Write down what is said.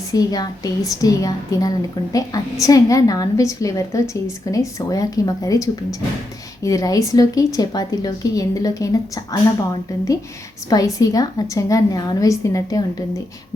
స్పైసీగా టేస్టీగా తినాలనుకుంటే అచ్చంగా నాన్ వెజ్ ఫ్లేవర్తో చేసుకునే సోయా కీమా కర్రీ చూపించాను. ఇది రైస్లోకి, చపాతీలోకి, ఎందులోకైనా చాలా బాగుంటుంది. స్పైసీగా అచ్చంగా నాన్ వెజ్ తిన్నట్టే ఉంటుంది.